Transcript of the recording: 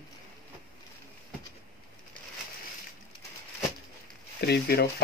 305.